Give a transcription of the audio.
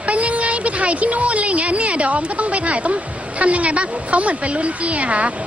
เป็นยังไงไปถ่ายที่นู่นอะไรอย่างเงี้ยเนี่ยเดี๋ยวออมก็ต้องไปถ่ายต้องทำยังไงบ้างเขาเหมือนเป็นรุ่นพี่นะคะ